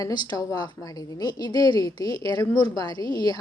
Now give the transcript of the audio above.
ನಾನು stove off ಮಾಡಿದ್ದೀನಿ. ಇದೇ ರೀತಿ 2-3 ಬಾರಿ ಈ.